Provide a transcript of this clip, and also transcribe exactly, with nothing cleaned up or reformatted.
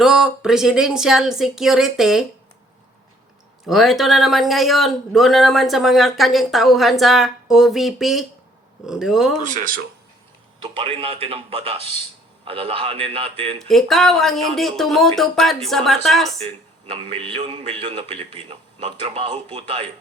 Presidential Security. O, ito na naman ngayon. Doon na naman sa mga kanyang tauhan sa O V P. Do. Proseso. Tuparin natin ang batas. Alalahanin natin Ikaw ang hindi mandato na tumutupad sa batas. pinagkatiwala Sa atin ng milyon-milyon na Pilipino. Magtrabaho po tayo.